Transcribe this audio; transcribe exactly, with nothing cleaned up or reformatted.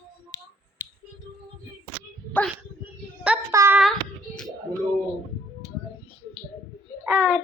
પપ્પા. બોલો. આ.